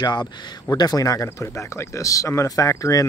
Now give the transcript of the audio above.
Job. We're definitely not going to put it back like this. I'm going to factor in